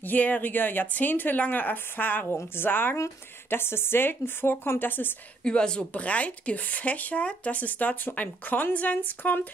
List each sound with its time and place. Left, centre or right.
0.0 s speech: left
2.3 s speech: left
5.4 s speech: centre